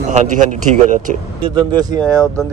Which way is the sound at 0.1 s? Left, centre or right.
Right.